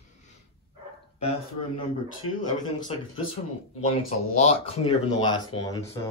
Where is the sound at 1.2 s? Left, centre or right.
Centre.